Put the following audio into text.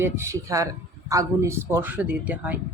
শিখার আগুনে স্পর্শ দিতে হয়।